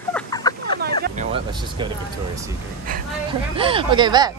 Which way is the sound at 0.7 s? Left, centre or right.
Right.